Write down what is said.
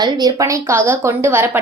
விற்பனைக்காக கொண்டு வரப்பட்டன.